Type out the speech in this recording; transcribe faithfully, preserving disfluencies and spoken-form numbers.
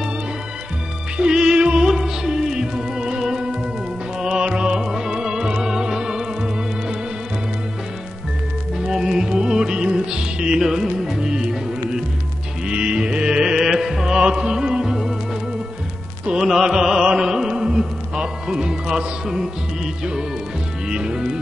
비웃지도 마라. 몸부림치는 님을 뒤에 다 두고 떠나가는 아픈 가슴 찢어지는.